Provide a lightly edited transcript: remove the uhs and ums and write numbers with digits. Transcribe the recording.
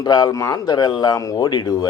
என்றால் மாந்தரெல்லாம் ஓடிடுவர்.